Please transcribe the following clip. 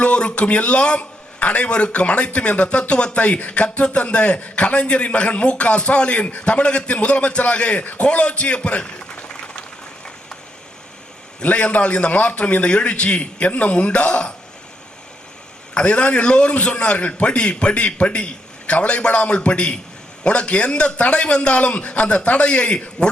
எல்லோருக்கும் எல்லாம் அனைவருக்கும் அனைத்தும் என்ற தத்துவத்தை கற்றுத்தந்த கலைஞரின் மகன் மு.க. ஸ்டாலின் தமிழகத்தின் முதலமைச்சராக கோலோச்சிய பிறகு இல்லை என்றால் இந்த மாற்றம், இந்த எழுச்சி எண்ணம் உண்டா? அதை தான் எல்லோரும் சொன்னார்கள், படி படி படி, கவலைப்படாமல் படி, உனக்கு எந்த தடை வந்தாலும் அந்த தடையை.